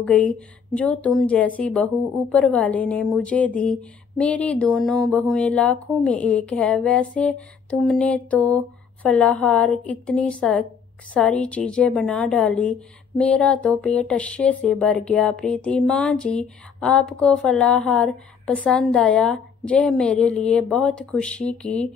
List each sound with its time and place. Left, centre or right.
0.0 s speech: centre